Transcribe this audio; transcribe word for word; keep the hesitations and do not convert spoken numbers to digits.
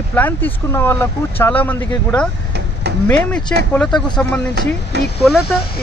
Plan తీసుకున్న వాళ్ళకు చాలామందికి కూడా మేమిచ్చే కొలతకు సంబంధించి ఈ కొలత.